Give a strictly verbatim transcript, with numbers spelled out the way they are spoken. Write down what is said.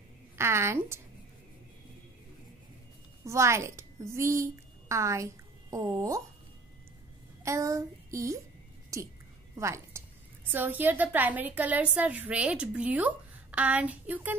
And violet, V I O L E T, violet. So here the primary colors are red, blue, and you can